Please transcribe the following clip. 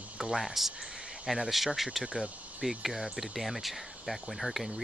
Glass. And the structure took a big bit of damage back when Hurricane